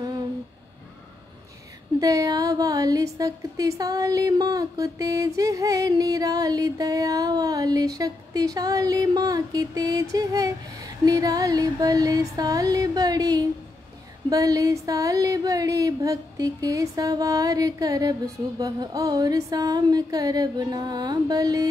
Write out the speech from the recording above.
दया वाली शक्तिशाली माँ को तेज है निराली, दया वाली शक्तिशाली माँ की तेज है निराली। बलशाली बड़ी, बलशाली बड़ी भक्ति के सवार करब, सुबह और शाम करब ना। बल।